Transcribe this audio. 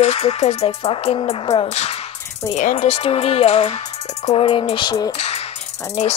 Bitch because they fucking the bros. We in the studio recording this shit. I need.